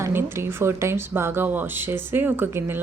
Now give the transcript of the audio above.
దాన్ని 3-4 టైమ్స్ బాగా వాష్ చేసి ఒక గిన్నెలో.